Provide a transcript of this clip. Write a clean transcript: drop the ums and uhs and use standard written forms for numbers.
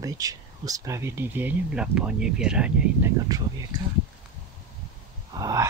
Być usprawiedliwieniem dla poniewierania innego człowieka? Ach.